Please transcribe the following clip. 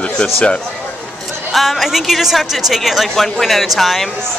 The fifth set. I think you just have to take it like one point at a time.